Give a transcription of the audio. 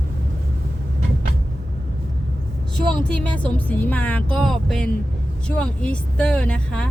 ช่วงที่แม่สมศรีมาก็เป็นช่วงอีสเตอร์นะคะ